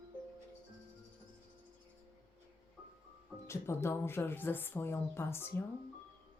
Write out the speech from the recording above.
Czy podążasz za swoją pasją?